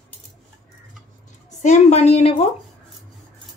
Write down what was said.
Same বানিয়ে নেব।